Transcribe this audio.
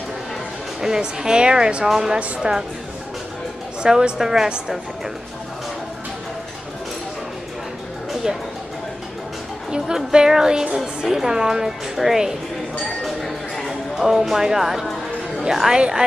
And his hair is all messed up. So is the rest of him. Yeah. You could barely even see them on the tree. Oh my god. Yeah, I